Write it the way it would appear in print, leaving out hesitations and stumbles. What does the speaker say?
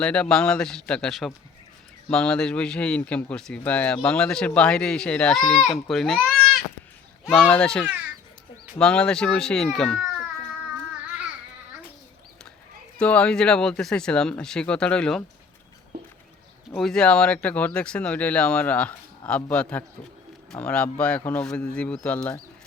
এটা বাংলাদেশের টাকা, সব বাংলাদেশ বসে ইনকাম করছি, বা বাংলাদেশের বাইরে এসে এটা আসলে ইনকাম করি নাই, বাংলাদেশে বসে ইনকাম। তো আমি যেটা বলতে চাইছিলাম সেই কথাটা হইলো, ওই যে আমার একটা ঘর দেখছেন, ওইটা হইলো আমার আব্বা থাকতো। আমার আব্বা এখনও জীবিত, আল্লাহ।